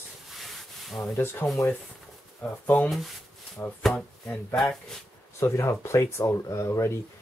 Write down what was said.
It does come with foam front and back, so if you don't have plates already,